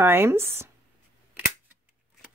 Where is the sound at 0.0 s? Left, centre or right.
Right.